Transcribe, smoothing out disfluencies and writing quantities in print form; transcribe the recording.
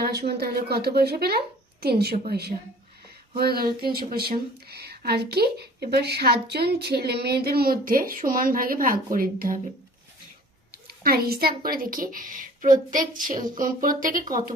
সমান তাহলে কত পয়সা পেলাম? 300 পয়সা হয়ে গেল, 300 পয়সা। আর কি, এবার সাতজন ছেলে মেয়েদের মধ্যে সমান ভাগে ভাগ করে দিতে হবে। আর হিসাব করে দেখি প্রত্যেকে কত।